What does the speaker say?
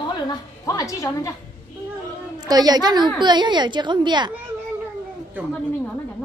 Kom yawm coj nws pw, yog yawm tsis qaug npias.